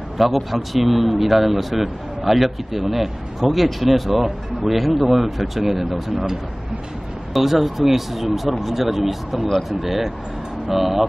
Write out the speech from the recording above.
라고 방침이라는 것을 알렸기 때문에 거기에 준해서 우리의 행동을 결정해야 된다고 생각합니다. 의사소통에 있어서 좀 서로 문제가 좀 있었던 것 같은데.